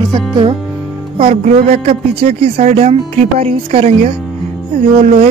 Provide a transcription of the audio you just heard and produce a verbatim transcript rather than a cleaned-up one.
सकते हो। और ग्रो बैग का पीछे की साइड हम क्रीपर यूज़ करेंगे, जो लोहे।